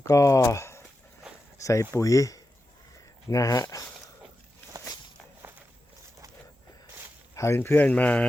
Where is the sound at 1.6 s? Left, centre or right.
Left.